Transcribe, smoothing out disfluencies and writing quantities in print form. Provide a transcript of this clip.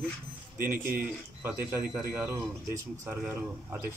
దీనికి ప్రత్యేక అధికారి గారు దేశ్ముఖ్ సార్ గారు అధ్యక్ష.